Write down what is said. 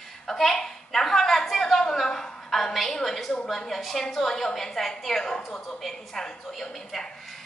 OK，然后呢，这个动作呢，每一轮就是轮流先做右边，在第二轮做左边，第三轮做右边，这样。